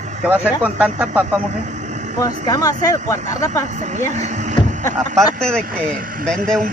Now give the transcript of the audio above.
¿Qué va a hacer con tanta papa, mujer? Pues, ¿qué vamos a hacer? Guardarla para semilla. Aparte de que vende un